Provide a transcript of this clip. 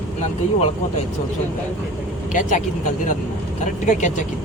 ನನ್ನ ಕೈ ಒಳ್ಕೋತಾ ಇತ್ತು ಸ್ವಲ್ಪ ಸ್ವಲ್ಪ. ಕ್ಯಾಚ್ ಹಾಕಿದ್ನ ಕಲ್ದಿರೋದನ್ನ ಕರೆಕ್ಟ್ಗೆ ಕ್ಯಾಚ್ ಹಾಕಿದ್ದು.